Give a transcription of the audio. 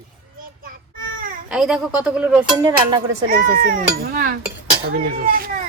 এই দেখো কতগুলো রসুন নিয়ে রান্না করে চলে এসেছি।